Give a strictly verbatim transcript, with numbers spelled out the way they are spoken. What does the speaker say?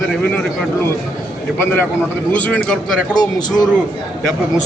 Revenue రికార్డులు ఇబ్బంది లేకుండా ఉంటుంది. నూజివీడు కలుపుతారు. ఎక్కడో ముసునూరు డెబ్బై.